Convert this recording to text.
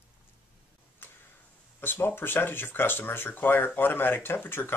A small percentage of customers require automatic temperature